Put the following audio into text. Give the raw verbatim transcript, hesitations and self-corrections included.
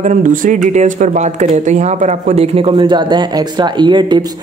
अगर हम दूसरी डिटेल्स पर बात करें तो यहाँ पर आपको देखने को मिल जाता है extra year tips.